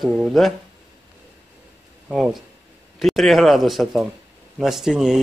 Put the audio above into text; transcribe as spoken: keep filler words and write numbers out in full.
Да? Вот. три градуса там на стене.